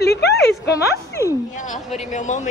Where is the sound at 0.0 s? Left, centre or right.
Left.